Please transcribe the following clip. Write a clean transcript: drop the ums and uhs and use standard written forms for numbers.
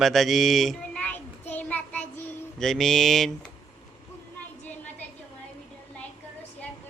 માતાજી. Good night, જય માતાજી. જયમીન. ગુડ નાઇટ, જય માતાજી. અમારા વિડીયો લાઈક કરો, શેર કરો.